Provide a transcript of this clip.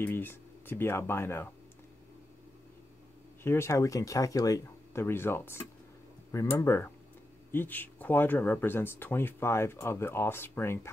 Babies to be albino. Here's how we can calculate the results. Remember, each quadrant represents 25 of the offspring.